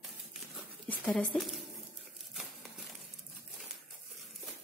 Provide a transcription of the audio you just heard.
इस तरह से।